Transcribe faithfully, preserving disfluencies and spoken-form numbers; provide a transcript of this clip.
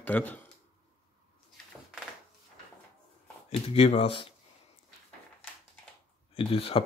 It gives us, it is happening.